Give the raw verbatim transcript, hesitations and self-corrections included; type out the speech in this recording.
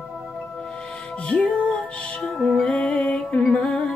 You wash away my